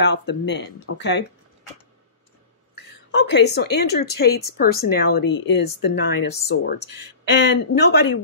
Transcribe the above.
About the men, okay? Okay, so Andrew Tate's personality is the Nine of Swords, and nobody